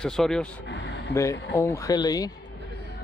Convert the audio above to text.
Accesorios de un GLI.